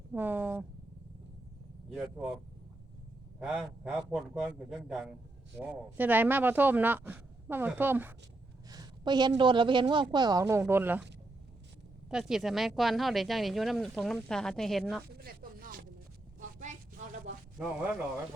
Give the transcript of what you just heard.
อ๋อ เหยียดออกขาพ้นก้อนก็ยังดังหัวออก จะได้มาบ่ท่มเนาะมาบ่ท่มไปเห็นโดนแล้วไปเห็นง้อควายออกโลกโดนแล้วแต่จิตสมัยก่อนเฮาได้จังนี่อยู่น้ำทงน้ำตาจังเห็นเนาะ ไม่ได้ต้มน่องออกไปออกแล้วบ่ น้องว่าหลอก.